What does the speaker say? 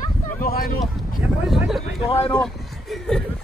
Noch einer. Noch einer.